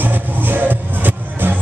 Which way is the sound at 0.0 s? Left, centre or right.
Right.